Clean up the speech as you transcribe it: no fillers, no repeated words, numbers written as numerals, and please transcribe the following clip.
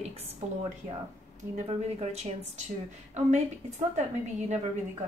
Explored here. You never really got a chance to, or maybe it's not that maybe you never really got